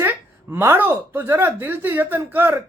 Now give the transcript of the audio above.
માળો તો જરા દિલથી જતન કર.